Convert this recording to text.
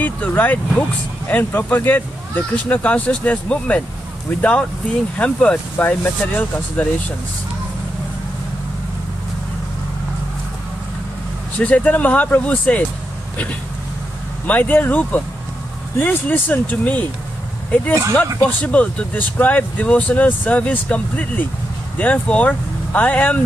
To write books and propagate the Krishna consciousness movement without being hampered by material considerations. Sri Chaitanya Mahaprabhu said, "My dear Rupa, please listen to me. It is not possible to describe devotional service completely. Therefore, I am